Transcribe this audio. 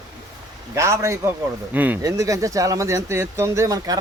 గాబరా అయిపోకూడదు. ఎందుకంటే చాలా మంది ఎంత ఎత్తు ఉంది మన కర్ర.